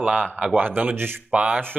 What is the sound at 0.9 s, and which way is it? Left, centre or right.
Speech, right.